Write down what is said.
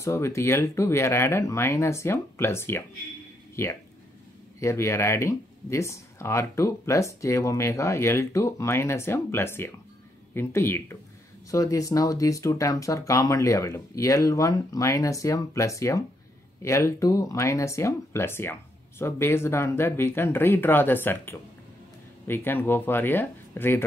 So with L2 we are added minus M plus M here. Here we are adding this R2 plus j omega L2 minus M plus M into E2. So this now these two terms are commonly available. L1 minus M plus M, L2 minus M plus M. So based on that we can redraw the circuit. We can go for a redraw.